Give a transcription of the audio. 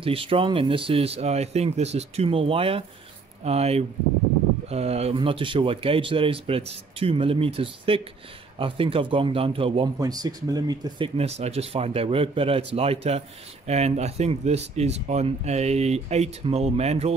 Strong, and this is, I think this is 2 mil wire. I'm not too sure what gauge that is, but it's 2 millimeters thick. I think I've gone down to a 1.6 millimeter thickness. I just find they work better. It's lighter, and I think this is on a 8 mil mandrel.